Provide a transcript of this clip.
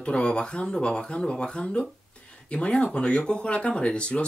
Va bajando, va bajando, va bajando. Y mañana cuando yo cojo la cámara y decido.